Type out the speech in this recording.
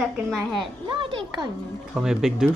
Stuck in my head. No, I didn't call you mean. Call me a big douche.